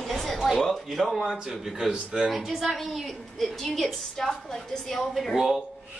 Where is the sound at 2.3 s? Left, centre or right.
Centre.